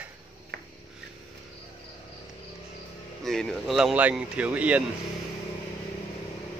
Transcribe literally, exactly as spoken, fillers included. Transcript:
Nhìn nữa nó long lanh thiếu yên.